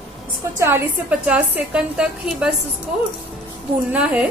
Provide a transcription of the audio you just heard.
इसको 40 से 50 सेकंड तक ही बस उसको भूनना है।